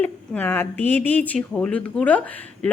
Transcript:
আর দিয়ে দিয়েছি হলুদ গুঁড়ো।